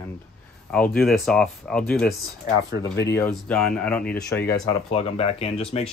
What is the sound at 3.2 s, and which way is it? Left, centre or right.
Speech, centre.